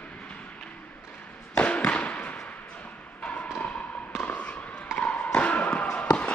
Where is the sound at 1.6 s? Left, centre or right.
Left.